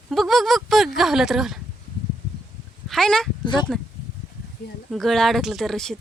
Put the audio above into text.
बघ बघ बघ बघ, गावला तर गावला. हाय ना, जात नाही. गळा अडकलं तर रशीत.